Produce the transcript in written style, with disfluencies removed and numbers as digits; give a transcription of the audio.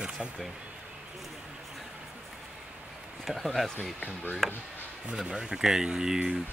Something. Don't ask me conversion. I'm an American. Okay, you.